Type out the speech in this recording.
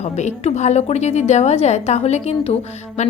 হবে। একটু ভালো করে যদি দেওয়া যায় তাহলে কিন্তু মানে।